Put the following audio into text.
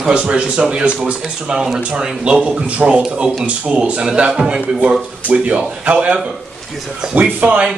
Incarceration several years ago was instrumental in returning local control to Oakland schools, and at that point we worked with y'all. However, we find